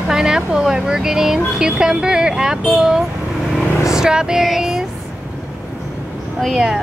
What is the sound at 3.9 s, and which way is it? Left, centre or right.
Speech, centre.